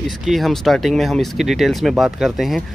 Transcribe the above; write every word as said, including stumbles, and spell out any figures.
इसकी हम स्टार्टिंग में हम इसकी डिटेल्स में बात करते हैं।